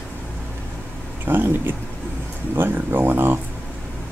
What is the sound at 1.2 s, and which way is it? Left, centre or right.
Speech, right.